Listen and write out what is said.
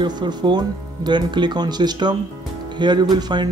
Of your phone, then click on system. Here you will find